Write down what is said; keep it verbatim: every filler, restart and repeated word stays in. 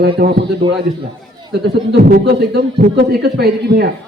तेव्हा फक्त डोळा दिसला. तर तसं तुमचं फोकस एकदम फोकस एकच पाहिजे की भैया.